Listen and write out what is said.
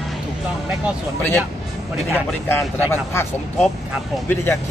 ถูกต้องและก็ส่วน ปริญญา วิทยาบริการสถาบันภาคสมทบ ครับผม วิทยา